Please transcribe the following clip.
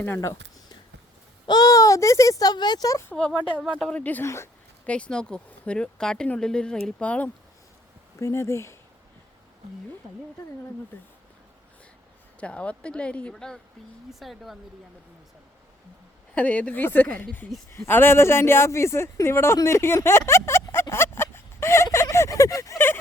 ഉണ്ടാവും. Oh, this is Subway Surf, whatever it is. Guys, നോക്കൂ, ഒരു കാട്ടിനുള്ളിലൊരു റെയിൽ പാളം. പിന്നെ അതെ. അയ്യോ, തള്ളി വിട്ടോ നിങ്ങളങ്ങോട്ട്. ചാവത്തില്ലായിരിക്കും. ഇവിടെ പീസായിട്ട് വന്നിരിക്കാൻ പറ്റുന്ന ഒരു സ്ഥലം. അതേത് പീസ്? അതേതാ ശാന്തി ആ പീസ് ഇവിടെ വന്നിരിക്കുന്നത്?